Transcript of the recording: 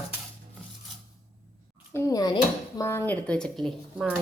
ഇനി ഞാൻ മാങ്ങ എടുത്ത് വെച്ചിട്ടില്ലേ, മാങ്ങ.